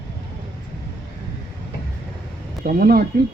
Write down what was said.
தமிழ்நாட்டில்.